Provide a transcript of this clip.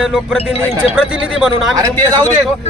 लोकप्रतिनिधींचे प्रतिनिधी म्हणून आम्ही अरे ते जाऊ दे.